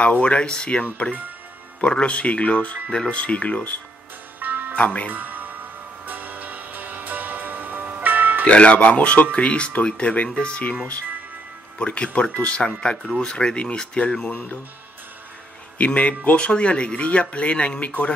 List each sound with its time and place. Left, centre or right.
0.0 s speech: left
4.4 s music: right
4.7 s speech: left
5.1 s music: right
8.5 s speech: left
11.8 s speech: left
15.8 s speech: left